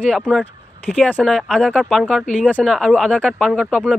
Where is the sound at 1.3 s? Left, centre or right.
Centre.